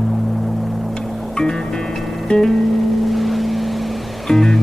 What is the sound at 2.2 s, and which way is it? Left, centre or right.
Music, centre.